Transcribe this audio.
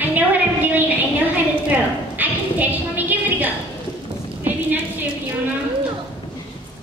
I know what I'm doing. I know how to throw. I can pitch. Let me give it a go. Maybe next year, Fiona.